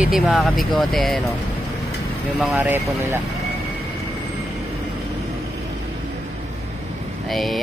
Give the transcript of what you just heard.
City mga kabigote, ano, yung mga repo nila. Ayan.